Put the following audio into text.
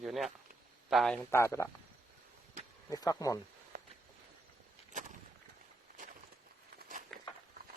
อยู่เนี่ย ตายมันตายไปละ นี่ฟักหม่อน